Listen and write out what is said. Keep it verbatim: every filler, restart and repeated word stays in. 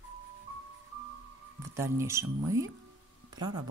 В дальнейшем мы проработаем.